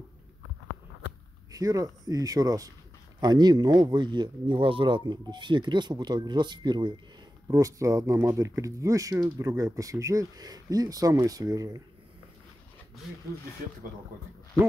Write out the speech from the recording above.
Hero, и еще раз, они новые, невозвратные. То есть все кресла будут отгружаться впервые. Просто одна модель предыдущая, другая посвежее и самая свежая. Ну и плюс дефекты подлокотников. Ну,